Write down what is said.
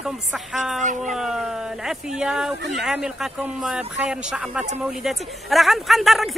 بالصحة والعافية، وكل عام يلقاكم بخير ان شاء الله. نتوما وليداتي راه غنبقى ندرك.